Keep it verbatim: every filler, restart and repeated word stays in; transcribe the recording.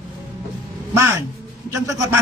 បាទអញ្ចឹងទៅគាត់បាន។